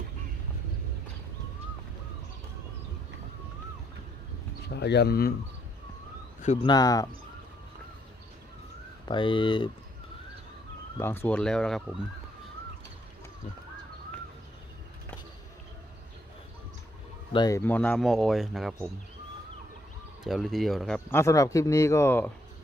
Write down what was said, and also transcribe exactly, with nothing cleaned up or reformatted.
สายัน คืบหน้า ไป บางส่วนแล้วนะครับผม ได้หม้อน้ำหม้อออยนะครับผม แจ๋วเลยทีเดียวนะครับเอาสำหรับคลิปนี้ก็